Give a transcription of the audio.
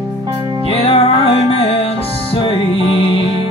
Yeah, I'm insane.